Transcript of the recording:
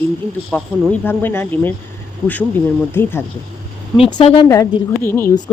ডিম কিন্তু কখনোই ভাঙবে না, ডিমের কুসুম ডিমের মধ্যেই থাকবে। মিক্সার গ্রাইন্ডার দীর্ঘদিন ইউজ।